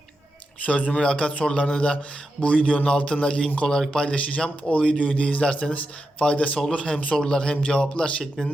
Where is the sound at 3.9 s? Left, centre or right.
Left.